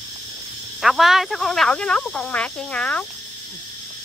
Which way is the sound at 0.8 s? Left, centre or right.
Centre.